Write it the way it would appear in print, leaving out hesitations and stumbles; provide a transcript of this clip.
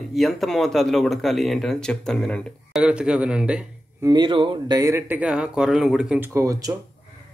ఎంత మోతాదులో ఉడకాలి ఏంటనేది చెప్తాను, వినండి, జాగ్రత్తగా వినండి. మీరు డైరెక్ట్గా కొర్రలను ఉడికించుకోవచ్చు.